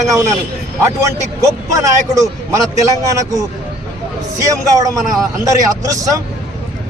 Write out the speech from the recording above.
ఉన్నాను. అటువంటి గొప్ప నాయకుడు మన తెలంగాణకు సీఎం కావడం మన అందరి అదృష్టం.